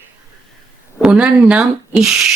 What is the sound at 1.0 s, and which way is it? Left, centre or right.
Speech, centre.